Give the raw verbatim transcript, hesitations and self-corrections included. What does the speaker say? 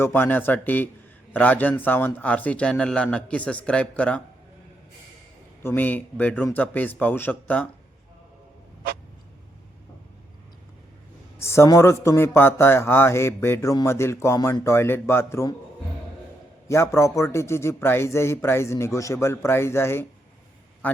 पाहण्यासाठी Rajan Sawant R C चॅनलला नक्की सबस्क्राईब करा. तुम्ही बेडरूमचा पेज पाहू शकता. समोरच तुम्ही पाहताय, हा आहे बेडरूममधील common toilet bathroom. या प्रॉपर्टीची जी प्राईज आहे, ही price negotiable price आहे.